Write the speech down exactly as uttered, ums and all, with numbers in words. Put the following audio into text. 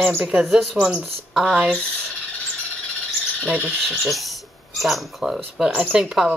And because this one's eyes, maybe she just got them closed. But I think probably.